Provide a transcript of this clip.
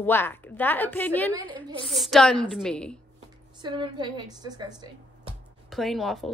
Whack. That opinion stunned me. Cinnamon pancakes, disgusting. Plain waffles.